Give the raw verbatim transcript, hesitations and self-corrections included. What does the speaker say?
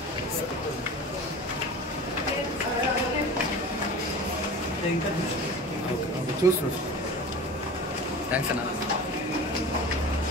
Okay, చూస్తున్నా. Thanks అన్న.